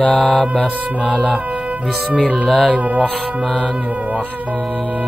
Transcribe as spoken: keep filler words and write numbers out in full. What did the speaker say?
Basmalah. Bismillahirrahmanirrahim.